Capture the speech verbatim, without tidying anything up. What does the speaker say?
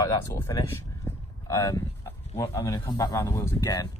Like that sort of finish. Um, I'm gonna come back round the wheels again.